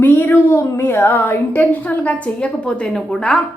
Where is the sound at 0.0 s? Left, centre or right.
Left.